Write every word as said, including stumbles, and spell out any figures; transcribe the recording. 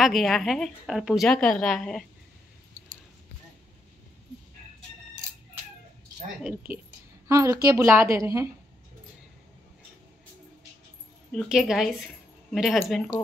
आ गया है और पूजा कर रहा है। रुकिए, हाँ रुकिए, बुला दे रहे हैं। रुकिए गाइस, मेरे हस्बैंड को।